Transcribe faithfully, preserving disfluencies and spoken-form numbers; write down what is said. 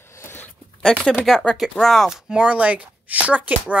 Next up, we got Wreck-It Ralph. More like Shrek-It Ralph.